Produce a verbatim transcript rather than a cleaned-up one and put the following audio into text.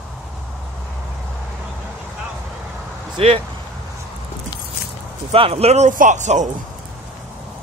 You see it? We found a literal foxhole.